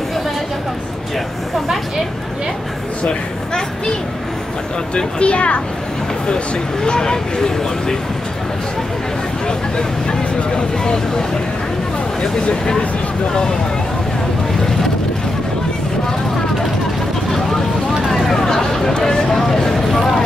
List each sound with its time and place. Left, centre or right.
4.9 s speech: left
6.2 s speech: left
12.2 s speech: left
18.1 s a sound: centre
18.9 s speech: left